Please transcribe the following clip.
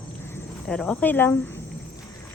Pero okay lang.